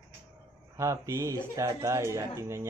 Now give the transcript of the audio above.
Happy is tatay. Tingnan niya.